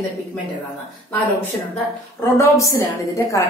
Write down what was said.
Pigment ഏതാണ്? നാല് option ഉണ്ട്. റൊഡോപ്സിനാണ് ഇതിന്റെ കറക്റ്റ്.